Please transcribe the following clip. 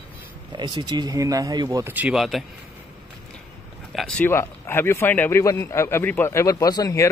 ऐसी चीज़ ही ना है, ये बहुत अच्छी बात है। Shiva, have you find ever person here?